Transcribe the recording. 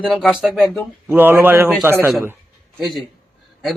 দিলাম, কাজ থাকবে একদম। পুরো অল ওভার এরকম কাজ থাকবে। এই যে।